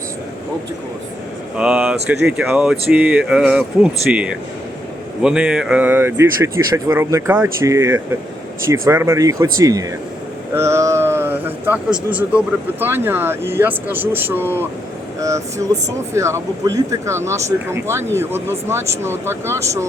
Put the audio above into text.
Opticos. А скажіть, а оці функції, вони більше тішать виробника, чи фермер їх оцінює? Також дуже добре питання, і я скажу, що філософія або політика нашої компанії однозначно така, що